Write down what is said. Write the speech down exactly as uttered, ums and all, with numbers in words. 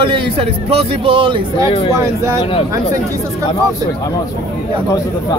Earlier you said it's plausible, it's X, Y, and Z. No, no, I'm saying Jesus confirms it. I'm answering, I'm answering. Yeah, because of the fact.